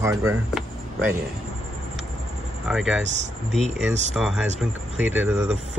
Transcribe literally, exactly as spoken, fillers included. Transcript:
Hardware right here. All right guys, the install has been completed of the full.